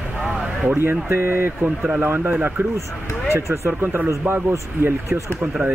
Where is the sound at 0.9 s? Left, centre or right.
Right.